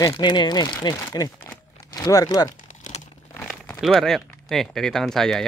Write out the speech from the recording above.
Nih. Keluar, keluar. Keluar, ayo. Nih, dari tangan saya ya.